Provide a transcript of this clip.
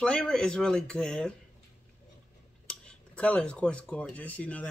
Flavor is really good. The color is, of course, gorgeous. You know